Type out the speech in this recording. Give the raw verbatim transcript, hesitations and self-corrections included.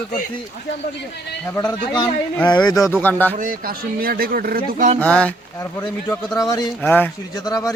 করছি হেবাটার দোকান। হ্যাঁ, ওই তো দোকানটা। তারপরে কাশিম মিয়া ডেকোরেটরের দোকান। হ্যাঁ। তারপরে মিটুয়া কোতরা বাড়ি। হ্যাঁ। সূর্যতারা বাড়ি।